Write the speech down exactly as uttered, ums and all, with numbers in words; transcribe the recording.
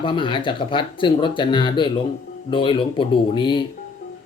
พระมหาจักรพรรดิซึ่งรจนาด้วยหลวงโดยหลวงปู่ดู่นี้